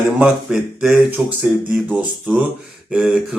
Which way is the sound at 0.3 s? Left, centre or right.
Centre.